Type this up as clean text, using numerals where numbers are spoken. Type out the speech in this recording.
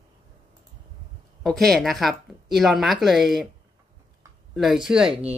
โอเคนะครับอีลอน มัสก์เลยเชื่ออย่างนี้